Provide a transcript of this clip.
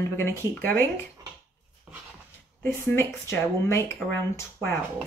And we're going to keep going. This mixture will make around 12.